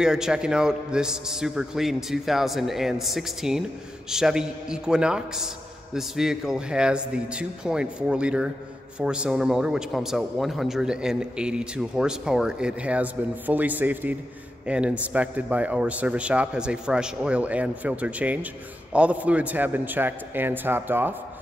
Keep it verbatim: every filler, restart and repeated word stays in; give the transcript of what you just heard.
We are checking out this super clean two thousand sixteen Chevy Equinox. This vehicle has the two point four liter four-cylinder motor, which pumps out one hundred eighty-two horsepower. It has been fully safetied and inspected by our service shop, has a fresh oil and filter change. All the fluids have been checked and topped off.